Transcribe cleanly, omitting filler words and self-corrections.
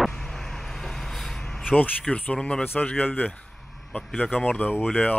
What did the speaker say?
Çok şükür sonunda mesaj geldi. Bak plakam orada. ULA.